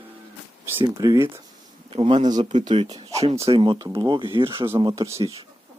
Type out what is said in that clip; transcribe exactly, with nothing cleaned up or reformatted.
Всім привіт! У мене запитують, чим цей мотоблок гірше за Мотор Січ.